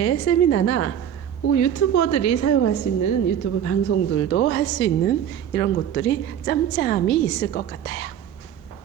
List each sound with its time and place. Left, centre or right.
0.0 s a woman's voice: left
1.5 s a woman's voice: left
3.0 s a woman's voice: left
3.6 s a woman's voice: left